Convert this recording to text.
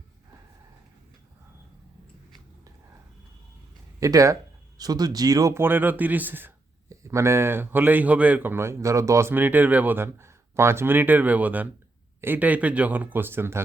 এটা শুধু 0, 15, 30 মানে হলেই হবে এরকম নয়। ধরো 10 মিনিটের ব্যবধান, 5 মিনিটের ব্যবধান, এই টাইপের যখন কোশ্চেন থাকবে।